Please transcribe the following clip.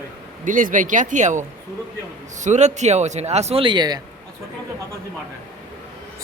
દિલેશભાઈ, ક્યાંથી આવો? સુરતથી આવું છું. સુરતથી આવો છો ને આ શું લઈ આવ્યા? આ છોકરો છે માતાજી માટે.